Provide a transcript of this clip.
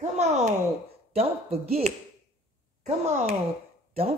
Come on, don't forget. Come on, don't.